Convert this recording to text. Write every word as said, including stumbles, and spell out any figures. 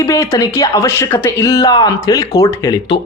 CBI ತನಿಖೆಯ ಅವಶ್ಯಕತೆ ಇಲ್ಲ ಅಂತ ಹೇಳಿ ಕೋರ್ಟ್ ಹೇಳಿತ್ತು.